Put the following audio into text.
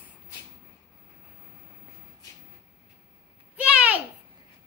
6.